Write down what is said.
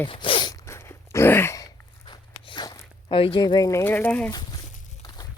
વિજયભાઈ ને એરડા હે.